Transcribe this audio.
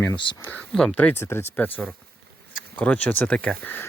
Мінус. Ну там 30, 35, 40. Коротше, це таке.